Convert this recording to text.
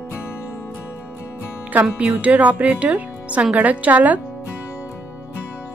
Computer operator संगणक चालक।